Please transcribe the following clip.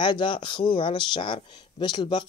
عاد خويو على الشعر باش الباقي.